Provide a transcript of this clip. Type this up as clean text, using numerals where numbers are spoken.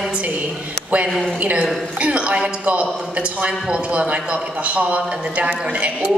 When, you know, I had got the time portal and I got the heart and the dagger and all.